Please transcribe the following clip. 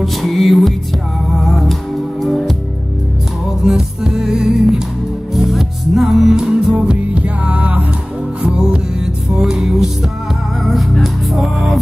Очі тя то днести. Знам добрі я, коли твої уста.